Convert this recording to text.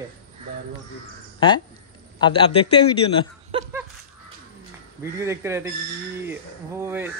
हैं? आप देखते हैं वीडियो ना? वीडियो देखते रहते हैं क्योंकि वो।